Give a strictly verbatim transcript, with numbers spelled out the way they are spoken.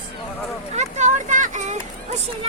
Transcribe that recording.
Hatta orada e, o şeyler.